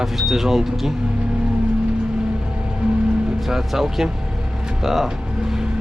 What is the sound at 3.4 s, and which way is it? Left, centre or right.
Speech, centre.